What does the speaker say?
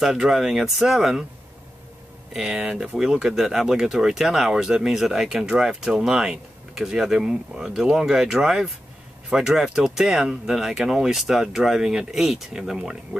Start driving at 7, and if we look at that obligatory 10 hours, that means that I can drive till 9. Because yeah, the longer I drive, if I drive till 10, then I can only start driving at 8 in the morning, which